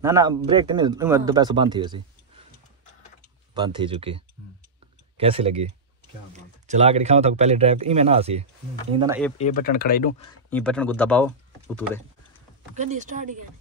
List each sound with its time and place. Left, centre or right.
0.0 s speech: centre
3.5 s speech: centre
6.7 s speech: centre
9.4 s speech: left
10.5 s speech: centre
12.7 s speech: centre